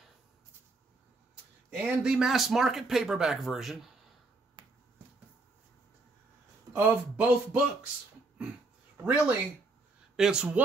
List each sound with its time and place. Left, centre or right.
1.8 s speech: centre
6.7 s speech: centre
9.0 s speech: centre